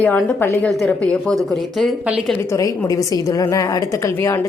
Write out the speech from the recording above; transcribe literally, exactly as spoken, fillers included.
ஆண்டு பள்ளிகள் திறப்பு எப்போது குறித்து பள்ளிக்கல்வித்துறை முடிவு செய்துள்ளன. அடுத்த கல்வியாண்டு.